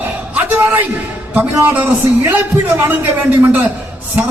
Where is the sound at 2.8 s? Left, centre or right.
Right.